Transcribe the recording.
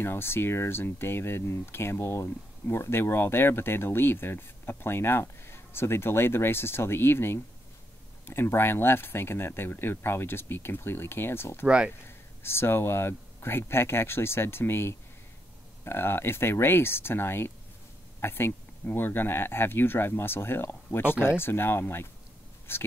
Sears and David and Campbell, and they were all there, but they had to leave. They had a plane out. So they delayed the races till the evening, and Brian left thinking that it would probably just be completely canceled. Right. So Greg Peck actually said to me, if they race tonight, I think we're going to have you drive Muscle Hill, which, like, so now I'm like scared.